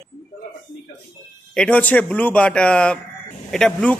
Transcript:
এটা হচ্ছে blue, but এটা ব্লু।